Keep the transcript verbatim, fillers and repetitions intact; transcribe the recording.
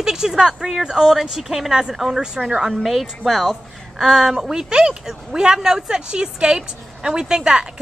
Think she's about three years old, and she came in as an owner surrender on May twelfth. Um, we think, we have notes that she escaped, and we think that